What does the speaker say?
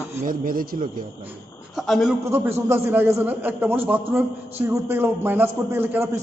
মেরেছিল কে আপনাকে? আমি লোকটা তো পিছনটা চিনা গেছে না। একটা মানুষ বাথরুমে করতে গেলে, মাইনাস করতে গেলে কেন?